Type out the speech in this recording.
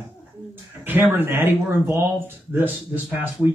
Cameron and Addie were involved this past week.